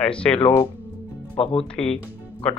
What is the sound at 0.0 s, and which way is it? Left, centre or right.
Speech, centre.